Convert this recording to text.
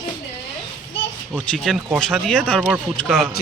ও chicken কষা দিয়ে তারপর ফুচকা।